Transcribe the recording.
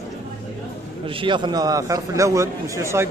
Lecyax-nneɣ, xir fell-awen, monsieur Saïd.